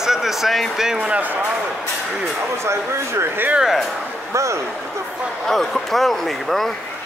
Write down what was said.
Said the same thing when I saw it. Yeah. I was like, where's your hair at? Bro, what the fuck? Bro, quit playing with me, bro.